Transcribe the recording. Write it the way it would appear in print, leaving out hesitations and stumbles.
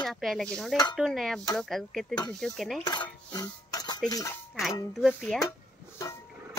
Ape lagid ondo ekto naya vlog agu kete huju kene. Teñ añ uduapeya.